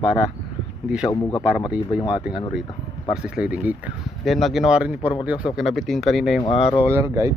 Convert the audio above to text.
Para hindi siya umuga, para matibay yung ating ano rito, para sa sliding gate. Then na ginawa rin ni Formal dito, so kinabitin kanina yung roller guide.